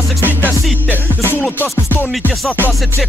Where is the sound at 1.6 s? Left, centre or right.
Left.